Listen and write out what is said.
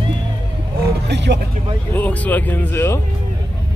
Oh my god, you might Volkswagen's here.